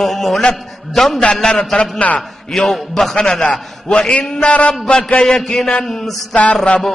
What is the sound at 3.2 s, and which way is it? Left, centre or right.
A man's voice, centre.